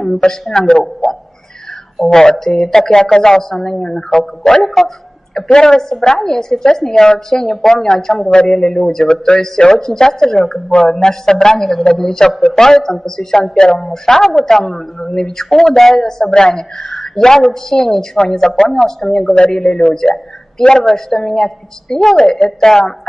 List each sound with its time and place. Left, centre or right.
0.3 s a woman's voice: centre
4.6 s dog: centre
5.5 s speech: centre
5.8 s a woman's voice: centre
13.4 s speech: left
14.0 s a woman's voice: centre
19.2 s speech: left
19.7 s a woman's voice: centre